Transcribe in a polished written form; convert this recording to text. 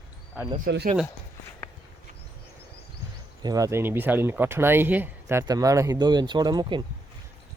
આ નસલ છે ને એ વાત એની બિસાડીની કઠણાઈ છે, તાર તો માણસ દોવે ને છોડે મૂકીને.